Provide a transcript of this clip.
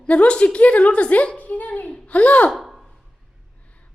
না রশ্মি কি এটা লড়তেছে? কি জানি। হ্যালো।